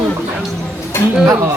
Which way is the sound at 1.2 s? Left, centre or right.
Right.